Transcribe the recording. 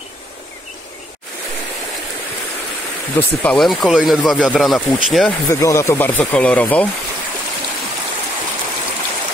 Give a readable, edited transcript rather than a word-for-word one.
Dosypałem kolejne dwa wiadra na płucznie. Wygląda to bardzo kolorowo.